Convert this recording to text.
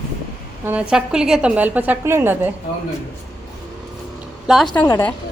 ನಾನು ಚಕ್ಕುಲಿಗೆ ತುಂಬ ಅಲ್ಪ ಚಕ್ಕುಲಿ ಉಂಡದೆ. ಲಾಸ್ಟ್ ಅಂಗಡೆ.